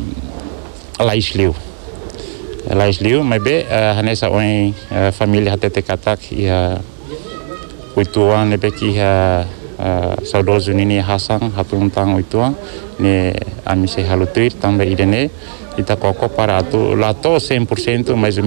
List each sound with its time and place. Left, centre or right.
0.9 s speech: centre
2.7 s speech: centre
4.9 s speech: centre
7.9 s speech: centre